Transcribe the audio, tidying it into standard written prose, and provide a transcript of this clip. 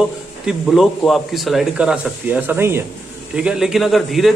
Block को आपकी slide करा सकती है, ऐसा नहीं है, ठीक है। लेकिन अगर धीरे